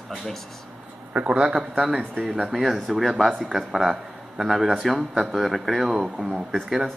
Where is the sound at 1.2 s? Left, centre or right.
Right.